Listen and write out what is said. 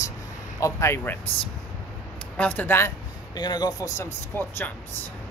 of 8 reps. After that, you're gonna go for some squat jumps.